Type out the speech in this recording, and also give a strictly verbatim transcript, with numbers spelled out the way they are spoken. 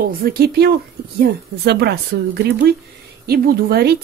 Закипел, я забрасываю грибы и буду варить.